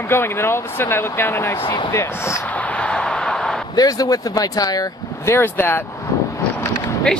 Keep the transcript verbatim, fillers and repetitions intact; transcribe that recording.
I'm going, and then all of a sudden I look down and I see this. There's the width of my tire. There's that.